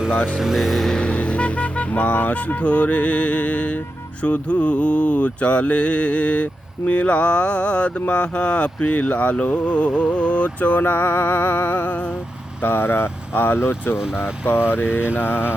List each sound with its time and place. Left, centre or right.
0.3 s speech: centre
1.0 s speech: left
4.2 s mantra: left
10.8 s music: left
12.6 s speech: left
14.2 s music: left